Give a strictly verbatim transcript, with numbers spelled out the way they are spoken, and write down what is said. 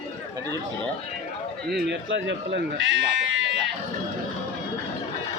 ఎట్లా చెప్తారా? ఎట్లా చెప్పలేం ఇంకా. ఇంకా చెప్పలేదా?